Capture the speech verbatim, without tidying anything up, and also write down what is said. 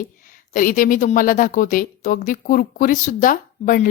तर इथे मी तुम्हाला दाखवते, तो अगदी कुरकुरीत सुद्धा बनला.